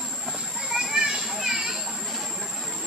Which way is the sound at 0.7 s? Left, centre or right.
Centre.